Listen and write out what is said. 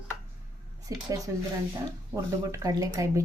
ಸಿಪ್ಪೆ ಸುಲಿದ್ರಂತ ಹುರಿದ್ಬಿಟ್ಟು ಕಡಲೆಕಾಯಿ ಬೀಜ.